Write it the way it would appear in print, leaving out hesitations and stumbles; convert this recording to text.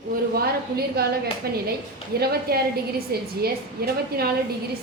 ஒரு வார குளிர்கால வெப்பநிலை 26 degree Celsius, 24 degree.